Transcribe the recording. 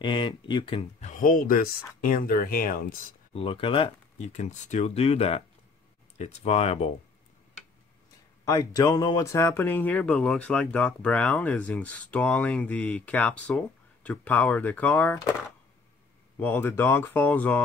And you can hold this in their hands. Look at that. You can still do that. It's viable. I don't know what's happening here, but looks like Doc Brown is installing the capsule to power the car while the dog falls off.